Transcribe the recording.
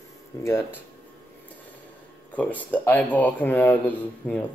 You got, of course, the eyeball coming out, little, you know,